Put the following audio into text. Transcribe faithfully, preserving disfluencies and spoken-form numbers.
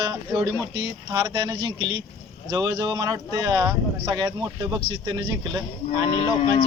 एवढी मोठी थार त्याने जिंकली. जवळजवळ मला वाटतं अं, सगळ्यात मोठं बक्षीस त्याने जिंकलं आणि लोकांची.